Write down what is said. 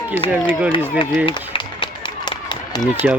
Güzel bir gol izledik. Minik.